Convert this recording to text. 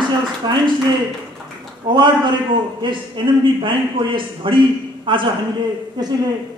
टाइम्सले award गरेको यस NMB ब्याङ्कको यस घडी आज हामीले त्यसैले।